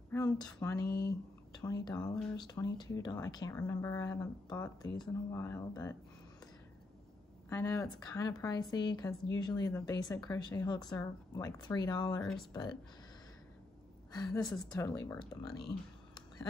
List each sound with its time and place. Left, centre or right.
0.1 s speech: centre
0.8 s speech: left
1.6 s speech: centre
7.4 s speech: centre
12.2 s speech: centre
14.1 s speech: centre
14.4 s speech: centre
14.7 s speech: centre